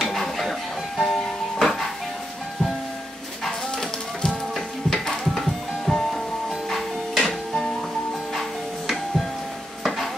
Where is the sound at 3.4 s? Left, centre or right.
Centre.